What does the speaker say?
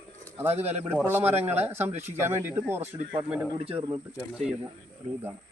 അതായത് വിലപിടിപ്പുള്ള മരങ്ങളെ സംരക്ഷിക്കാൻ വേണ്ടിയിട്ട് ഫോറസ്റ്റ് ഡിപ്പാർട്ട്മെന്റും കൂടി ചേർന്നിട്ട് ചെയ്യുന്ന ഒരു ഇതാണ്.